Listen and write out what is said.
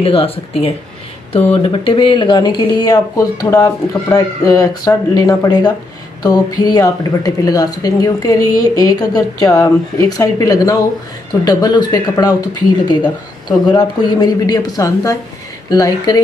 लगा सकती हैं। तो दुपट्टे पे लगाने के लिए आपको थोड़ा कपड़ा एक्स्ट्रा लेना पड़ेगा, तो फिर ही आप दुपट्टे पे लगा सकेंगे, क्योंकि ये एक अगर एक साइड पे लगना हो तो डबल उस पर कपड़ा हो तो फिर ही लगेगा। तो अगर आपको ये मेरी वीडियो पसंद आए लाइक करें।